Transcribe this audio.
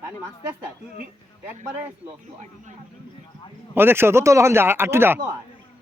তানি আস্তে আস্তে তুই একবারে স্লো স্লো। ও দেখছো তো লখান যা আটটু যা।